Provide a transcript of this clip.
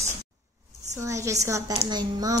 So I just got back my mom.